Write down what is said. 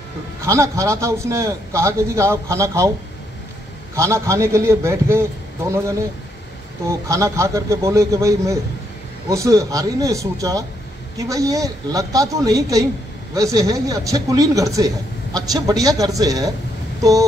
खाना खा रहा था, उसने कहा कि जी आओ खाना खाओ। खाना खाने के लिए बैठ गए दोनों जने। तो खाना खा करके बोले कि भाई मैं, उस हारी ने सोचा कि भाई ये लगता तो नहीं कहीं वैसे है, ये अच्छे कुलीन घर से है, अच्छे बढ़िया घर से है, तो।